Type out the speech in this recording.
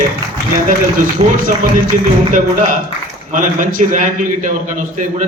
మీ అందరూ తెలుసు, స్పోర్ట్స్ సంబంధించింది ఉంటే కూడా మనకు మంచి ర్యాంకులు గిట్ట ఎవరికైనా వస్తే కూడా.